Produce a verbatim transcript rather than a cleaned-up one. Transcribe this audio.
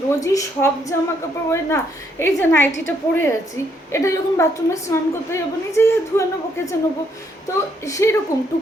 রোজই সব জামা কাপড় হয় না, এই যে নাইটিটা পরে আছি, এটা যখন বাথরুমে স্নান করতে যাবো নিজেই ধুয়ে নেবো, কেচে নেবো। তো সেরকম।